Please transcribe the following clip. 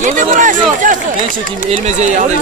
Ben çekeyim elime zeyi alayım.